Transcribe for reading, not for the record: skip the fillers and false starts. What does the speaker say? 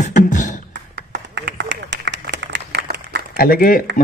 అలాగే.